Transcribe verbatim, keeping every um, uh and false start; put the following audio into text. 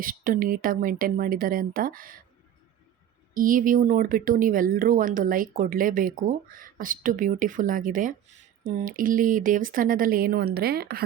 ಎಷ್ಟು ನೀಟಾಗಿ ಮೇಂಟೈನ್ ಮಾಡಿದ್ದಾರೆ ಅಂತ. ಈ ವ್ಯೂ ನೋಡಿಬಿಟ್ಟು ನೀವೆಲ್ಲರೂ ಒಂದು ಲೈಕ್ ಕೊಡಲೇಬೇಕು, ಅಷ್ಟು ಬ್ಯೂಟಿಫುಲ್ ಆಗಿದೆ. ಇಲ್ಲಿ ದೇವಸ್ಥಾನದಲ್ಲಿ ಏನು ಅಂದರೆ.